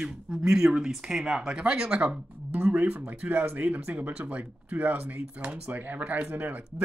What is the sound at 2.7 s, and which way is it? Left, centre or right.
Speech, right.